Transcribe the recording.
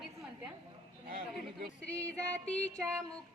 मीच म्हणते हा. स्त्री जातीच्या.